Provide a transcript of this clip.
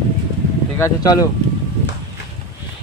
ঠিক আছে চলো।